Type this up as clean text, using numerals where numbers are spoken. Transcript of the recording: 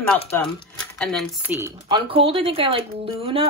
Melt them and then see. On cold, I think I like Luna.